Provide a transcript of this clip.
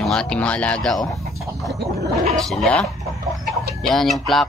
Yung ating mga alaga, oh. Sila. Yan yung flock.